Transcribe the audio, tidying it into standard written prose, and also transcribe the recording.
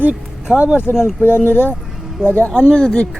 খাওয়া পারছেন কইয়া নিরে লাগে। আপনি যদি।